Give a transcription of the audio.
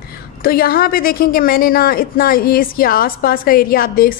तो यहाँ पे देखें कि मैंने ना इतना ये इसके आसपास का एरिया आप देख।